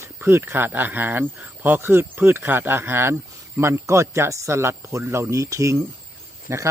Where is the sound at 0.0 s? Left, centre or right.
Right.